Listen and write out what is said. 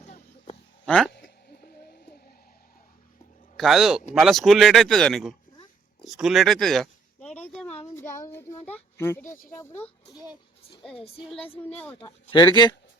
ఆ? కాదు, మళ్ళీ స్కూల్ లేట్ అవుతుందిగా నీకు? School late అవుతుందిగా. లేట్ అయితే మామూలు బ్యాగ్ పెట్టమంట. ఇటు వచ్చేటప్పుడు ఇదే సివిల్ డ్రెస్ మీదే పోతా. ఏడికి?